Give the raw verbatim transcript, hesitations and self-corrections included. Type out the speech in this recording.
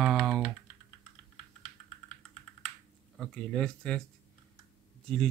Okay, let's test. Delete.